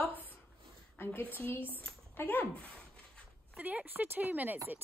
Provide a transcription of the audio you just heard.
Off and good to use again. For the extra 2 minutes it